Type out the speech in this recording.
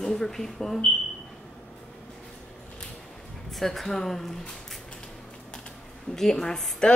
Mover people to come get my stuff.